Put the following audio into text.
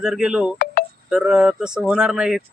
जर गेलो तर तसं होणार नाही.